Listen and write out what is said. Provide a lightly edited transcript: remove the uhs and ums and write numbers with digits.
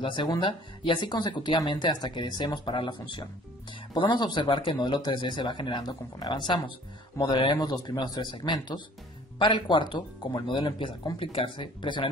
La segunda y así consecutivamente hasta que deseemos parar la función. Podemos observar que el modelo 3D se va generando conforme avanzamos. Modelaremos los primeros tres segmentos. Para el cuarto, como el modelo empieza a complicarse, presionaremos